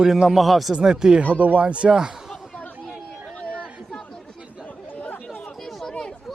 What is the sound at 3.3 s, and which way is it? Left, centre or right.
Chatter, left.